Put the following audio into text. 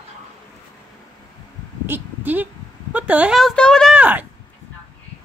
What the hell's going on?